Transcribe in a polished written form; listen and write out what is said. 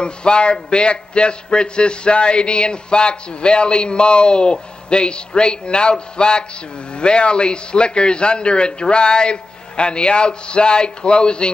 Far back, Desperate Society and Fox Valley Mo. They straighten out. Fox Valley Slickers under a drive on the outside, closing.